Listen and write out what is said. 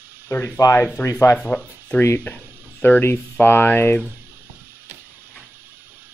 35, 3, 5, 3, 35.